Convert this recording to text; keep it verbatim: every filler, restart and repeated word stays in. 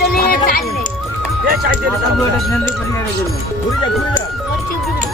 Charge নেই। ঘুরে যা, ঘুরে যা।